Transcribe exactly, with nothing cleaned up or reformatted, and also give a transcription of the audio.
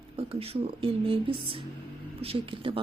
Bakın şu ilmeğimiz bu şekilde.